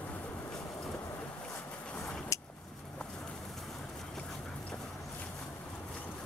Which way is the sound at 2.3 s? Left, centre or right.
Left.